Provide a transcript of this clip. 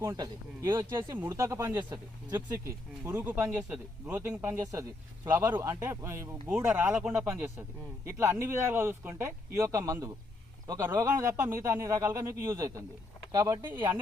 ఉంటుంది. ఇది వచ్చేసి ముడతకు పనిచేస్తుంది, ట్రిప్స్కి, పురుగుకు పనిచేస్తుంది, గ్రోతింగ్ పనిచేస్తుంది, ఫ్లవర్ అంటే గూడ రాలకుండా పనిచేస్తుంది. ఇట్లా అన్ని విధాలుగా చూసుకుంటే ఈ యొక్క మందు ఒక రోగాన్ని తప్ప మిగతా అన్ని రకాలుగా మీకు యూజ్ అవుతుంది. కాబట్టి ఈ అన్ని.